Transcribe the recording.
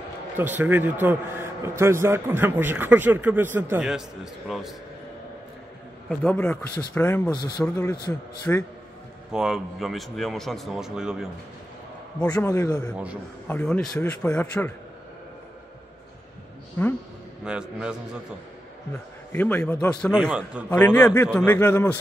To se vidi, to je zakon, ne može košarka bez centara. Jeste, jeste, pravo ste. Pa dobro, ako se spremimo za Surdulicu, svi? Pa, ja mislim da imamo šanse da možemo da ih dobijemo. Možemo da ih dobijemo? Možemo. Ali oni se više pojačali. Hm? Ne znam za to. Da. Ima dosta novih. Ima, ali nije bitno, mi gledamo.